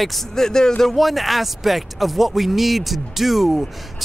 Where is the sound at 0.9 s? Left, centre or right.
Centre.